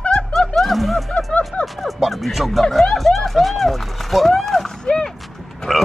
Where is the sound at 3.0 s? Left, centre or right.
Centre.